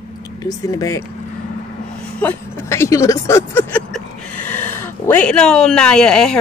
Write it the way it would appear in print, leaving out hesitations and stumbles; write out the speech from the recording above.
Deuce in the back. Why you look so waiting on Naya at her.